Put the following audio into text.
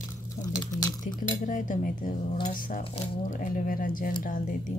और देखो ये थिक लग रहा है तो मैं थोड़ा सा और aloe vera gel डाल देती हूँ।